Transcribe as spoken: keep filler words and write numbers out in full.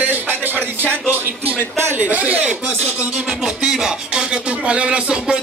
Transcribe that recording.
Estás desperdiciando instrumentales. Eso es lo que pasa cuando no me motiva, porque tus palabras son buenas.